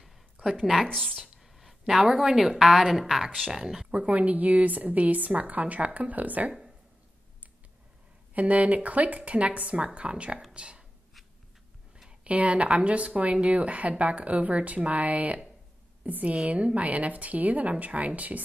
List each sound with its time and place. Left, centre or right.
0.4 s speech: centre
1.2 s a woman's voice: centre
3.9 s a woman's voice: right
8.4 s a woman's voice: right
12.3 s a woman's voice: right